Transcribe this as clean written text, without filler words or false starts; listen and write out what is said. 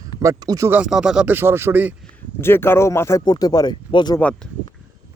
But উঁচু গাছ না থাকাতে সরাসরি যে কারো মাথায় পড়তে পারে বজ্রপাত।